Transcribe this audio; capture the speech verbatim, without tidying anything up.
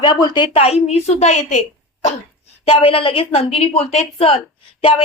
बोलते, ताई, मी सुद्धा येते. त्यावेळेला लगेच नंदिनी बोलते, चल. त्यावेळेला.